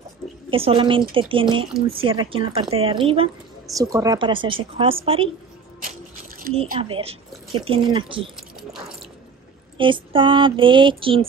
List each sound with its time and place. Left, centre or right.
0.5 s speech: centre
6.4 s speech: centre
9.8 s speech: centre